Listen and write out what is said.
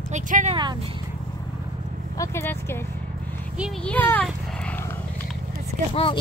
Like, turn around. Okay, that's good. Gimme, gimme. Yeah. Let's go. Well,